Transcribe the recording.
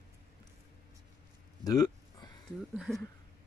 2. 2.